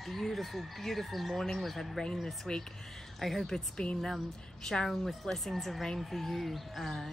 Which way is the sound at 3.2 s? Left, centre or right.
Centre.